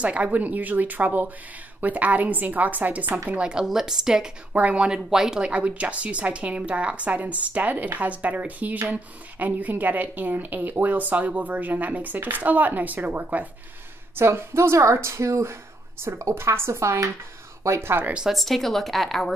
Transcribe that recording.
Like, I wouldn't usually trouble with adding zinc oxide to something like a lipstick where I wanted white. Like, I would just use titanium dioxide instead. It has better adhesion, and you can get it in a oil-soluble version that makes it just a lot nicer to work with. So those are our two sort of opacifying white powders. Let's take a look at our